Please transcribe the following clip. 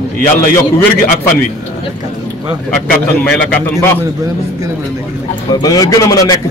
Yàlla yokk wér gi ak fan wi. Ak kattan, may la kattan baax. Ba nga gën a mën a nekk.